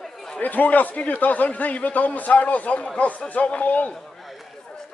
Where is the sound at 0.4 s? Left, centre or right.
Left.